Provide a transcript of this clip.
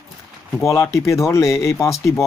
গলা টিপে ধরলে এই 5টি।